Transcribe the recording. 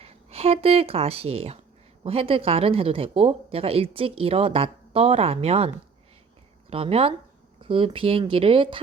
Had got이에요. 뭐 had gotten 해도 되고 내가 일찍 일어났더라면 그러면 그 비행기를